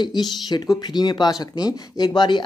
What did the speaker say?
इस सेट को फ्री में पा सकते हैं। एक बार ये।